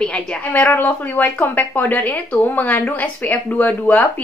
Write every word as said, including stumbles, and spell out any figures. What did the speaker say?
Aja. Emeron Lovely White Compact Powder ini tuh mengandung S P F dua puluh dua,